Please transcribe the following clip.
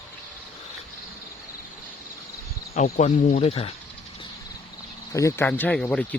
เอากวนหมูด้วยค่ะ พยาการใช่กับบริกิน